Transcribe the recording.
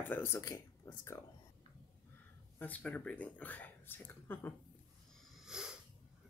Those. Okay, let's go. Much better breathing. Okay, let's take them.